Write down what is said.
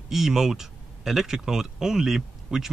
E mode, electric mode only, which